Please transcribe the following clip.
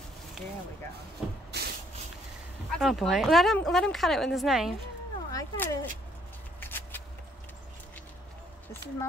There we go. Oh boy. Let him cut it with his knife. No, I got it. This is my